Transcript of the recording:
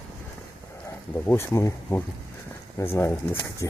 До 8, може, не знаю, до скільки.